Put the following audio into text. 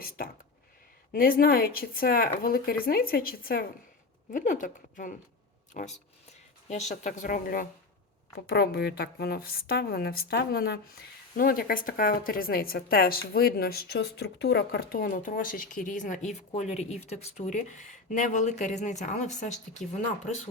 Ось так. Не знаю, чи це велика різниця, чи це видно так вам? Ось. Я ще так зроблю, попробую так, воно вставлене, вставлене. Ну, от якась така от різниця. Теж видно, що структура картону трошечки різна і в кольорі, і в текстурі. Невелика різниця, але все ж таки вона присутня.